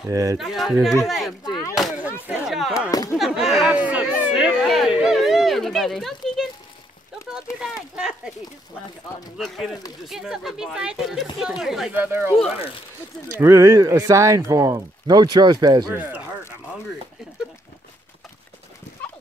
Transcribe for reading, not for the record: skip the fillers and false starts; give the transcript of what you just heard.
Yeah, it's Knock off another leg. Good job. Anybody. Go, Keegan. Go fill up your bag. Looking at the Get something besides just the blower. Leave that there all winter. Really? A sign for him. No trespassing. Where's the heart? I'm hungry.